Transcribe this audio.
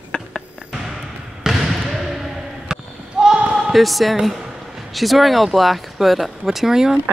Here's Sammy. She's wearing all black, but what team are you on?